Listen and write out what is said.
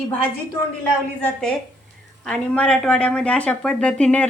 ही भाजी तोंडी लावली जाते आणि मराठवाड्यामध्ये अशा पद्धतीने.